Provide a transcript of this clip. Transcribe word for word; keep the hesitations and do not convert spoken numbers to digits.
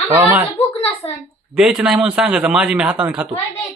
हो, मा- आम्हाला भूक नसन. द्यायचं नाही म्हणून सांगायचं, माझी मी हाताने खातो. होय.